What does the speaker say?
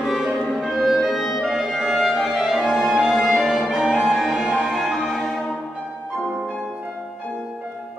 (no speech)